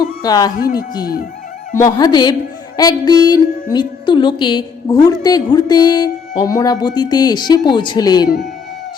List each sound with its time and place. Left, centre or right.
0.2 s speech: centre
1.7 s speech: centre